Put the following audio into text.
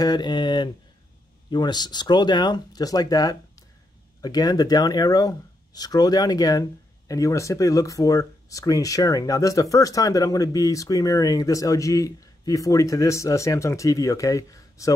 Ahead and you want to scroll down just like that. Again, the down arrow, scroll down again, and you want to simply look for screen sharing. Now, this is the first time that I'm going to be screen mirroring this LG V40 to this Samsung TV, okay? So